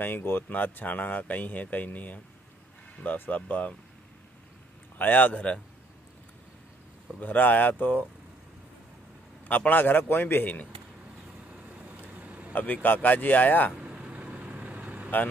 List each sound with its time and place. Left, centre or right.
0.0 s speech: left
0.5 s speech: left
3.2 s speech: left
4.9 s speech: left
7.2 s speech: left
9.5 s speech: left
11.5 s hiccup: right
12.5 s speech: left
13.7 s vehicle: right